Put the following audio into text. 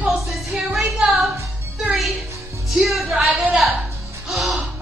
Pulses, here we go. 3, 2, drive it up.